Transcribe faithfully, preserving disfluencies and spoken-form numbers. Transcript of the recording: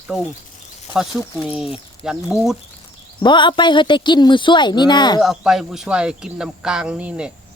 ตุงคอสุกนี่ยันบูด บ่เอาไปเฮาแต่กินมื้อสวยนี่นะ เออเอาไปผู้ช่วยกินน้ำกลางนี่เนี่ย.